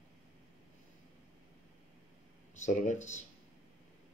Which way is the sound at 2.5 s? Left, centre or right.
Left.